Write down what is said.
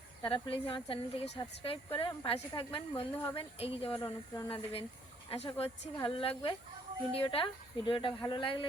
তারা প্লিজ আমার চ্যানেলটিকে সাবস্ক্রাইব করে পাশে থাকবেন, বন্ধু হবেন, এগিয়ে যাওয়ার অনুপ্রেরণা দেবেন। আশা করছি ভালো লাগবে ভিডিওটা। ভিডিওটা ভালো লাগলে।